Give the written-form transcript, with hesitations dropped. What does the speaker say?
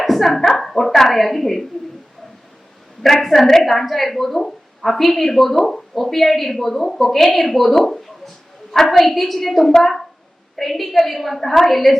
Drugs ಅಂತ ಒಟ್ಟಾರೆಯಾಗಿ ಹೇಳ್ತೀವಿ. ಡ್ರಗ್ಸ್ ಅಂದ್ರೆ ಗಾಂಜಾ ಇರ್ಬೋದು, ಅಫೀಮ್ ಇರ್ಬೋದು, ಒಪಿಯಾಯ್ಡ್ ಇರ್ಬೋದು, ಕೊಕೇನ್ ಇರ್ಬೋದು, ಅಥವಾ ಇತ್ತೀಚೆಗೆ ತುಂಬಾ ಟ್ರೆಂಡಿಂಗ್ ಅಲ್ಲಿ ಇರುವಂತಹ LSD.